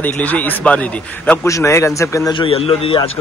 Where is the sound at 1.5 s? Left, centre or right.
Left.